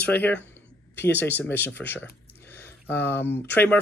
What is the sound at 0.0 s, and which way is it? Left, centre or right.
Speech, centre.